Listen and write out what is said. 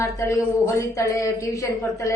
ಮಾಡ್ತಾಳೆ, ಹೊಲಿತಾಳೆ, ಟ್ಯೂಷನ್ ಕೊಡ್ತಾಳೆ.